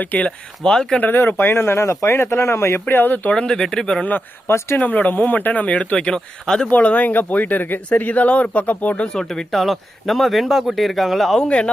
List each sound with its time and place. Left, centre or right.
0.0 s speech: left
0.6 s speech: centre
1.0 s speech: left
2.8 s speech: left
3.3 s speech: centre
4.4 s speech: left
4.8 s speech: left; by 6.7 s centre
6.7 s speech: left
9.1 s speech: centre
11.3 s speech: left